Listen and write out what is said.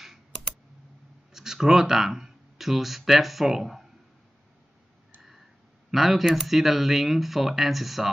Scroll down to step 4. Now you can see the link for Emsisoft.